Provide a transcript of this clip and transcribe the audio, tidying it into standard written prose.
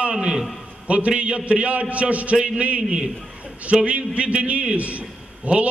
Рани, котрі ятряться ще й нині, що він підніс.